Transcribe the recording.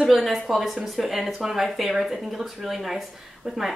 A really nice quality swimsuit, and it's one of my favorites. I think it looks really nice with my